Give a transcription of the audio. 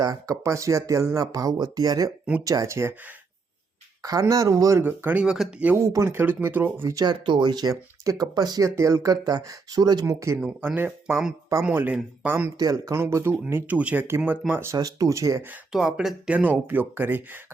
કપાસિયા તેલના ભાવ અત્યારે ઊંચા છે. ખાનાર વર્ગ ઘણી વખત એવું પણ ખેડૂત મિત્રો વિચારતો હોય છે કે કપાસિયા તેલ કરતાં સૂરજમુખીનું અને પામોલિન, પામ તેલ ઘણું બધું નીચું છે, કિંમતમાં સસ્તું છે, તો આપણે તેનો ઉપયોગ કરી.